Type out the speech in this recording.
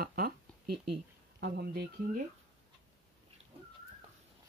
अ आ, इ ई। अब हम देखेंगे।